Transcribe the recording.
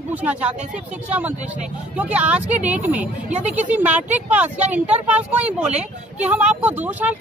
पूछना चाहते हैं सिर्फ शिक्षा मंत्री से, क्योंकि आज के डेट में यदि किसी मैट्रिक पास या इंटर पास को ही बोले कि हम आपको 2 साल।